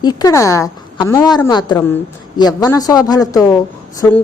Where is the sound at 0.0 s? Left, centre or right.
Centre.